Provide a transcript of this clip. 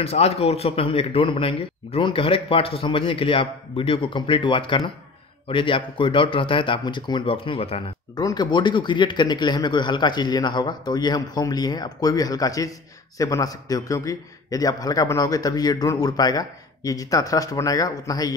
Friends, आज का workshop में हम एक ड्रोन बनाएंगे। ड्रोन के हर एक पार्ट को समझने के लिए आप वीडियो को कंप्लीट वॉच करना और यदि आपको कोई डाउट रहता है तो आप मुझे कमेंट बॉक्स में बताना। ड्रोन के बॉडी को क्रिएट करने के लिए हमें कोई हल्का चीज़ लेना होगा, तो ये हम फोम लिए हैं। आप कोई भी हल्का चीज़ से बना सकते हो, क्योंकि यदि आप हल्का बनाओगे तभी ये ड्रोन उड़ पाएगा। ये जितना थ्रस्ट बनाएगा उतना ही।